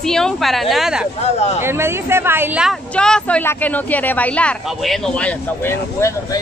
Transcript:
Para nada. Él me dice baila, yo soy la que no quiere bailar. Está bueno, vaya, está bueno, bueno.